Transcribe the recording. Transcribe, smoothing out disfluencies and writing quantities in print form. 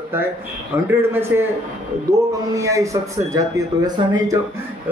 है। 100 में से 2 कंपनियां ही सक्सेस जाती है, तो ऐसा नहीं जब।